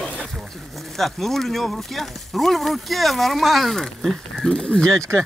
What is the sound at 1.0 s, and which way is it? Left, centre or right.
Speech, centre.